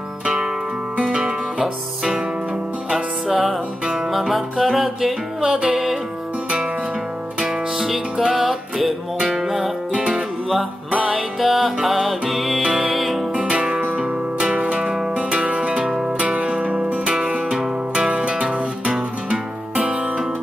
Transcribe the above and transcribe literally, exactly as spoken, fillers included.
明日の朝ママから電話で叱ってもらうわ my darling。